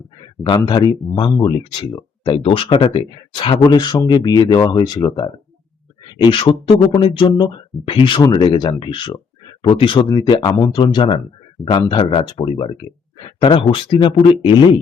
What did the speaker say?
গান্ধারী মাঙ্গলিক ছিল, তাই দোষ কাটাতে ছাগলের সঙ্গে বিয়ে দেওয়া হয়েছিল তার। এই সত্য গোপনের জন্য ভীষণ রেগে যান ভীষ্ম। প্রতিশোধ নিতে আমন্ত্রণ জানান গান্ধার রাজ পরিবারকে। তারা হস্তিনাপুরে এলেই।